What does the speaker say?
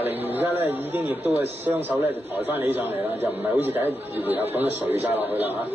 玲而家咧已經亦都係雙手咧就抬翻起上嚟啦，就唔係好似第一二回合咁樣垂晒落去啦嚇。